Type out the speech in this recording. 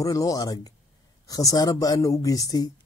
Hore loo arag, khasaare ba'anna u geystay.